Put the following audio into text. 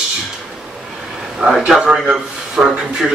Gathering of computer